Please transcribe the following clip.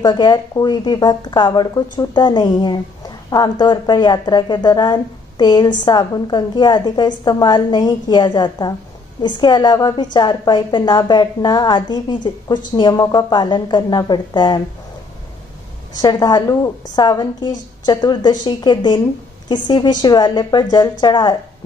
बगैर कोई भी भक्त कावड़ को छूता नहीं है। आमतौर पर यात्रा के दौरान तेल, साबुन, कंघी आदि का इस्तेमाल नहीं किया जाता। इसके अलावा भी चारपाई पर ना बैठना आदि भी कुछ नियमों का पालन करना पड़ता है। श्रद्धालु सावन की चतुर्दशी के दिन किसी भी शिवालय पर जल चढ़ा।